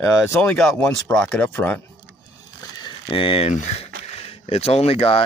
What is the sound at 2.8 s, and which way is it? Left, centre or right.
Speech, left.